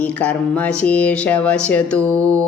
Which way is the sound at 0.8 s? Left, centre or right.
Centre.